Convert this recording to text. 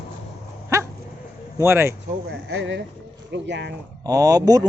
ฮะ หัวอะไร โช้คอะไอ้อะไรนะลูกยาง อ๋อ บูท